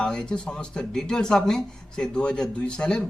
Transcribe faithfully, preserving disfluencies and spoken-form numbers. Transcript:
হয়েছে, সমস্ত ডিটেলস আপনি সেই দু হাজার দুই সালের।